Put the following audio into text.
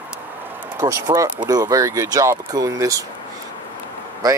Of course, the front will do a very good job of cooling this van.